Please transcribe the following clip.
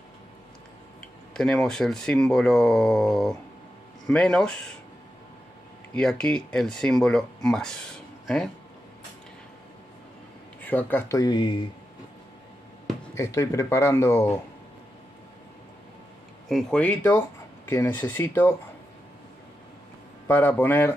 Tenemos el símbolo menos y aquí el símbolo más, ¿eh? Yo acá estoy preparando un jueguito que necesito para poner.